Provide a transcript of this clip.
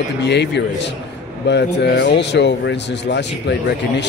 The behavior is. But also, for instance, license plate recognition.